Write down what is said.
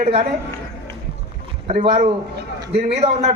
కానీ మరి వారు దీని మీద ఉన్న.